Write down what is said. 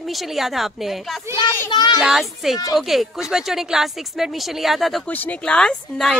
Admission लिया था आपने? क्लास 6। ओके, कुछ बच्चों ने क्लास 6 में एडमिशन लिया था तो कुछ ने क्लास 9।